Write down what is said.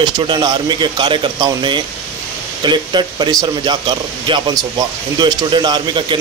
Student army के कार्यकर्ताओं ने कलेक्ट्रेट परिसर में जाकर ज्ञापन सौंपा। हिंदू स्टूडेंट आर्मी का कहना।